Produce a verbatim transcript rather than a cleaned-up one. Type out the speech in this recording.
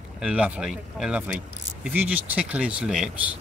They're lovely. They're lovely. If you just tickle his lips,